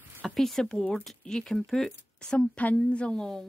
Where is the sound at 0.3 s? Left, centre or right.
Centre.